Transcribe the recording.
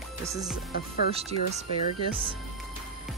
This is a first year asparagus.